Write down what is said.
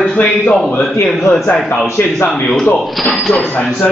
推动我的电荷在导线上流动，就产生。